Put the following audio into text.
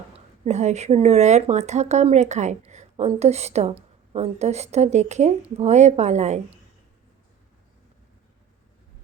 ঢয় শূন্য রয়ের মাথা কামড়ে খায়। অন্তস্থ, অন্তস্থ দেখে ভয়ে পালায়।